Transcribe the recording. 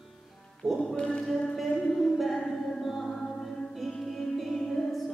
ඔබට පෙම් බැඳ මහද පිකිපින.